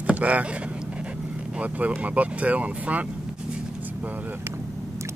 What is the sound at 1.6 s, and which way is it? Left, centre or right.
Speech, right.